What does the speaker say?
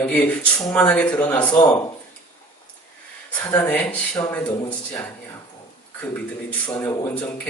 충만하게 드러나서 사단의 시험에 넘어지지 아니하고 그 믿음이 주 안에 온전케.